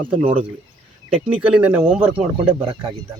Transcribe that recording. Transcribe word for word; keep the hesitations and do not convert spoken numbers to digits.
ಅಂತ ನೋಡಿದ್ವಿ. ಟೆಕ್ನಿಕಲಿ ನೆನ್ನೆ ಹೋಮ್ವರ್ಕ್ ಮಾಡಿಕೊಂಡೇ ಬರೋಕ್ಕಾಗಿದ್ದ.